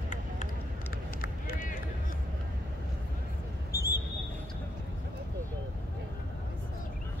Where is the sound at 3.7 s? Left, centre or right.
Left.